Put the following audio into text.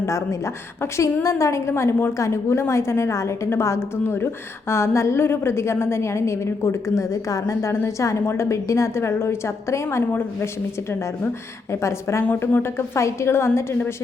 ഉണ്ടായിരുന്നില്ല. പക്ഷേ ഇന്നെന്താണെങ്കിലും അനുമോൾക്ക് അനുകൂലമായി തന്നെ ലാലേട്ടന്റെ ഭാഗത്തുനിന്നൊരു നല്ലൊരു പ്രതികരണം തന്നെയാണ് നെവിന് കൊടുക്കുന്നത്. കാരണം എന്താണെന്ന് വെച്ചാൽ അനുമോളുടെ ബെഡിനകത്ത് വെള്ളമൊഴിച്ച് അത്രയും അനുമോൾ വിഷമിച്ചിട്ടുണ്ടായിരുന്നു. പരസ്പരം അങ്ങോട്ടും ഇങ്ങോട്ടൊക്കെ ഫൈറ്റുകൾ വന്നിട്ടുണ്ട്. പക്ഷേ